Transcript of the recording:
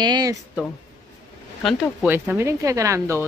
Esto, ¿cuánto cuesta? Miren qué grandote.